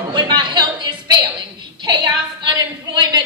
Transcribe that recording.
When my health is failing, chaos, unemployment,